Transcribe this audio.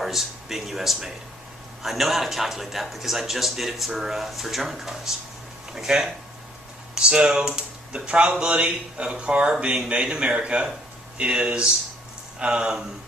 Being U.S. made. I know how to calculate that because I just did it for German cars. Okay? So the probability of a car being made in America is